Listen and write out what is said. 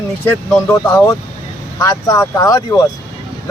निषेध नोंदवत आहोत. आजचा हा काळा दिवस.